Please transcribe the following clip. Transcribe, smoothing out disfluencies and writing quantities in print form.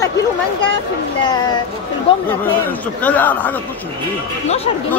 كيلو مانجا في الجملة كام؟ السكري أعلى حاجة 12 جنيه. 12 جنيه.